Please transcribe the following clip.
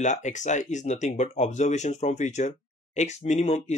Xi is nothing but observations from feature. X minimum is